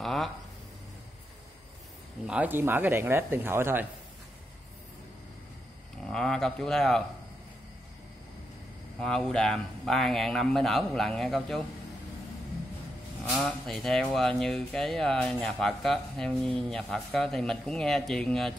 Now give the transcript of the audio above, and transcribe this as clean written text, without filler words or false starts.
Đó. Chỉ mở cái đèn led điện thoại thôi. Đó, các chú thấy không? Hoa ưu đàm 3.000 năm mới nở một lần nha các chú. Đó, thì theo như cái nhà Phật á, theo như nhà Phật á, thì mình cũng nghe truyền.